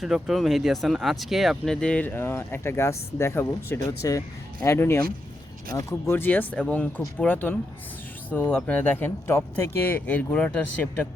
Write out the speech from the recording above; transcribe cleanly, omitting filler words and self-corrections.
Doctor মেহেদী হাসান। আজকে আপনাদের একটা গাছ দেখাবো, সেটা হচ্ছে অ্যাডেনিয়াম। খুব গর্জিয়াস এবং খুব পুরাতন। সো আপনারা দেখেন টপ থেকে এর গোড়াটার শেপটা।